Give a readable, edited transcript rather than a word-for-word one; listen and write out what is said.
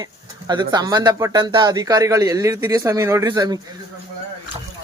ಅದಕ್ಕೆ ಸಂಬಂಧಪಟ್ಟಂತ ಅಧಿಕಾರಿಗಳು ಎಲ್ಲಿರ್ತೀರಿ ಸ್ವಾಮಿ? ನೋಡ್ರಿ ಸ್ವಾಮಿ.